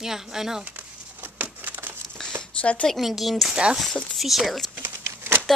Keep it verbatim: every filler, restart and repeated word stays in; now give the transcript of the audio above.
Yeah, I know. So that's like my game stuff. Let's see here. Let's put